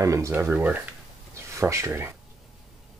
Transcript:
Diamonds everywhere. It's frustrating.